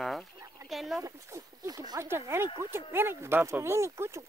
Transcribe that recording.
Que no. Bapa.